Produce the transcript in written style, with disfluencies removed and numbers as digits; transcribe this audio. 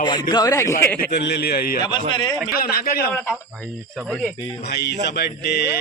गौऱ्या घे. चाललेली आहे. भाईचा बर्थडे. भाईचा बर्थडे.